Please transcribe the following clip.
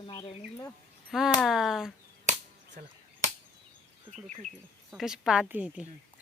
नारळ निघलं. हा. चला. तिकडे तिकडे. कशी पाहते ती.